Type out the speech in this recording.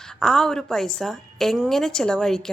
ആ ഒരു പൈസ എങ്ങനെ ചിലവഴിക്കണം.